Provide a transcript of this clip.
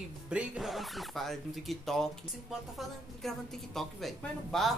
Briga jogando Free Fire no TikTok. 5 anos tá fazendo, gravando TikTok, velho. Mas no barro.